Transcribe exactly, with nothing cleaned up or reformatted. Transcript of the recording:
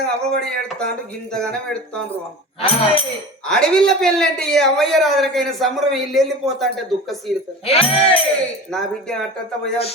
అవ్వబడి ఏడుతాండ్రు, గింతగానే పెడతాండ్రు. అడవిల్ల పెళ్ళంటే ఏ అవ్వయ్య రాజులకైనా సమరం ఇల్లు వెళ్ళిపోతా అంటే దుఃఖ సీరుతారు. నా బిడ్డ అట్టట్ట పోయా.